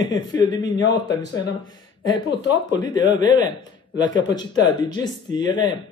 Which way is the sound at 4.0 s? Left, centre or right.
Centre.